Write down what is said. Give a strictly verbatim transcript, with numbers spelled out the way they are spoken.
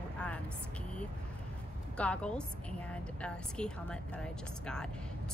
Um, ski goggles and a ski helmet that I just got.